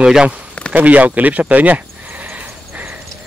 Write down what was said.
Người trong các video clip sắp tới nha.